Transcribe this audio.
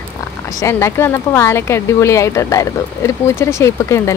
പക്ഷേ ഉണ്ടാക്കി വന്നപ്പോൾ വാലൊക്കെ അടിപൊളിയായിട്ടുണ്ടായിരുന്നു. ഒരു പൂച്ചയുടെ ഷേപ്പൊക്കെ ഉണ്ടല്ലോ.